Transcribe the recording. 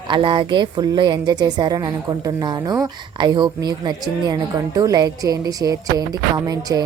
అలాగే full enjoy చేశారని అనుకుంటున్నాను. I hope మీకు నచ్చింది అనుకుంటూ లైక్ చేయండి, షేర్ చేయండి, కామెంట్ చేయండి.